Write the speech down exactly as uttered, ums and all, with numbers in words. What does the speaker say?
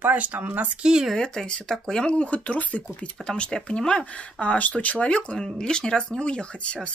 Покупаешь там носки, это и все такое. Я могу ему хоть трусы купить, потому что я понимаю, что человеку лишний раз не уехать.